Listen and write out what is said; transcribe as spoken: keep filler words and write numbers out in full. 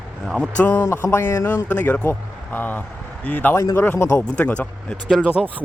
예, 아무튼 한 방에는 끝내기 어렵고, 아, 이 나와 있는 거를 한 번 더 문댄 거죠. 예, 두께를 줘서 확.